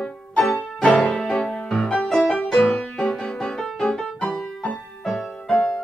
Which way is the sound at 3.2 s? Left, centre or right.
Centre.